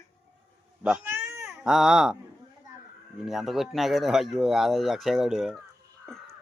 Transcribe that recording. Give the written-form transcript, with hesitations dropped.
బా. నేను ఎంత కొట్టినా కానీ అయ్యో అక్షయ్ గాడు.